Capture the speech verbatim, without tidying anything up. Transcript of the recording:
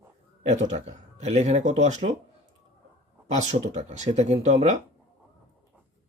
এত টাকা। তাহলে এখানে কত আসলো? পাঁচশত টাকা। সেটা কিন্তু আমরা।